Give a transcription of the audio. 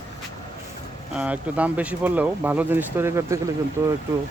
একটু দাম বেশি পড়লেও ভালো জিনিস তৈরি করতে গেলে কিন্তু একটু।